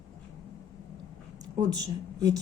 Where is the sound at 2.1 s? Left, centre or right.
Centre.